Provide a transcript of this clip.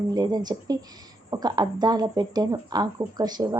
లేదని చెప్పి ఒక అద్దాల పెట్టెను ఆ కుక్క శవ.